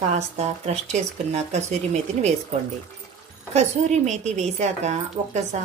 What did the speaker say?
కాస్త క్రష్ చేసుకున్న కసూరి మేతిని వేసుకోండి. కసూరి మేతి వేశాక ఒక్కసారి.